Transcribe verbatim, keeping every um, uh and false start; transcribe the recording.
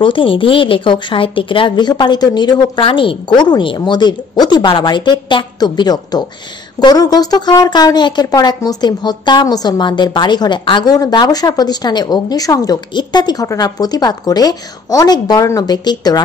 প্রতিনিধি, লেখক, সাহিত্যিকরা গৃহপালিত নিরীহ প্রাণী গরু নিয়ে মোদির অতি বাড়াবাড়িতে ত্যক্ত বিরক্ত। গরুর গোস্ত খাওয়ার কারণে একের পর এক মুসলিম হত্যা, মুসলমানদের বাড়িঘরে আগুন, ব্যবসা প্রতিষ্ঠানে অগ্নিসংযোগ ইত্যাদি ঘটনার প্রতিবাদ করে অনেক বরেণ্য ব্যক্তিত্ব।